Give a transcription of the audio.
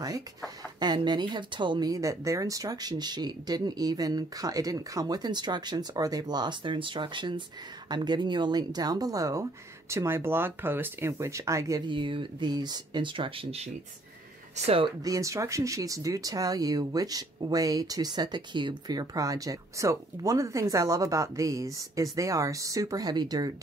And many have told me that their instruction sheet didn't come with instructions, or they've lost their instructions. I'm giving you a link down below to my blog post in which I give you these instruction sheets. So the instruction sheets do tell you which way to set the cube for your project. So one of the things I love about these is they are super heavy